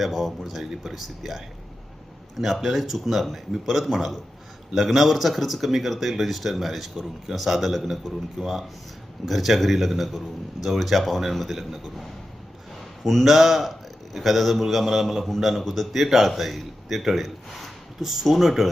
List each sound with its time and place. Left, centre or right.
0.0 s a man's voice: centre
2.4 s a man's voice: centre